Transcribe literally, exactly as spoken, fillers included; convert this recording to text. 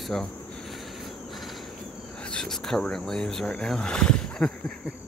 So it's just covered in leaves right now.